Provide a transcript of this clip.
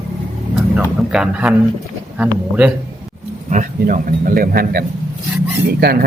พี่น้องทำการหั่นหมูเด้อ อ่ะพี่น้องอันนี้มาเริ่มหั่นกัน วิธีการ